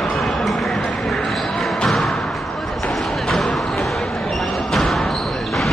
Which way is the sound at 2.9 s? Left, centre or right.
Centre.